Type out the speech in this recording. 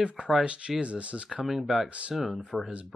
Christ Jesus is coming back soon for his